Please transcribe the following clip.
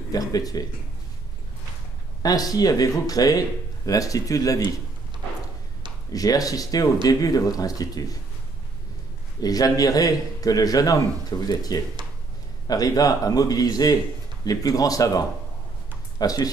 Perpétuer. Ainsi avez-vous créé l'Institut de la vie. J'ai assisté au début de votre institut et j'admirais que le jeune homme que vous étiez arriva à mobiliser les plus grands savants, à susciter